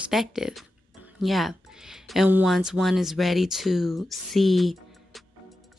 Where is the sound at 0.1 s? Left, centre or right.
Centre.